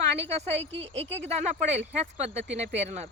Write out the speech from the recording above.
आणि कसं आहे की एक एक दाणा पडेल ह्याच पद्धतीने पेरणार.